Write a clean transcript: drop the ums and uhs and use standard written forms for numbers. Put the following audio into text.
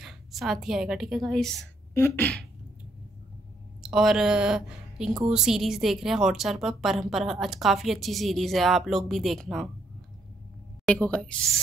साथ ही आएगा, ठीक है गाइस। और रिंकू सीरीज़ देख रहे हैं हॉटस्टार पर, परंपरा, आज काफ़ी अच्छी सीरीज़ है, आप लोग भी देखना। देखो गाइस।